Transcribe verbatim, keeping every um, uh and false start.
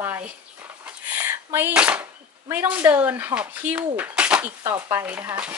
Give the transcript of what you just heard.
าย ไม่ ไม่ต้องเดินหอบหิ้วอีกต่อไปนะคะ